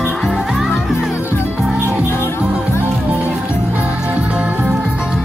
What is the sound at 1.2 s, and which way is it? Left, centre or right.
Music, left.